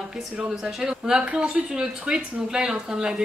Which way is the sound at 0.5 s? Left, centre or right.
Centre.